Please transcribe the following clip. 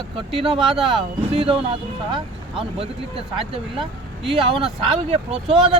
ಕಠಿಣವಾದ ಹೃದಯದವನಾದರೂ ಸಹ ಅವನು ಬದುಕಲಿಕ್ಕೆ ಸಾಧ್ಯವಿಲ್ಲ. ಈ ಅವನ ಸಾವಿಗೆ ಪ್ರಚೋದನೆ.